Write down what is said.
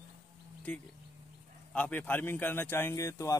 ठीक है, आप ये फार्मिंग करना चाहेंगे तो आप।